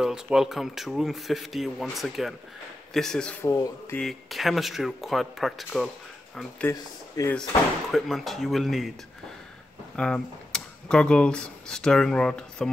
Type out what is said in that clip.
Girls, welcome to room 50 once again. This is for the chemistry required practical, and this is the equipment you will need. Goggles, stirring rod, thermometer.